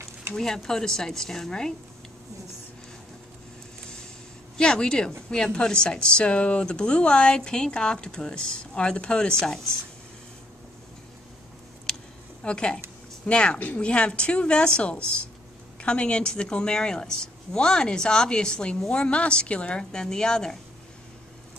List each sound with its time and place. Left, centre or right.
0.4 s speech: centre
4.6 s speech: centre
12.4 s speech: centre